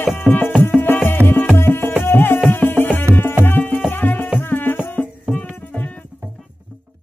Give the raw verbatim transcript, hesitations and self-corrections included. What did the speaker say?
तुम गए परदेसी, साथ क्या निभाओगे।